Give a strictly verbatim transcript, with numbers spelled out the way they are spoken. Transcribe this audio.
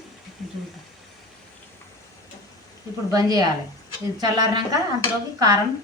ఇప్పుడు బంద్ చేయాలి. ఇది చల్లారినాక అంతలోకి కారం.